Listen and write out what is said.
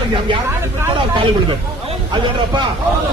ಯಾರು ಕಾಲು ಬೀಳ್ಬೇಕು ಅಲ್ಲೇನ್ರಪ್ಪ?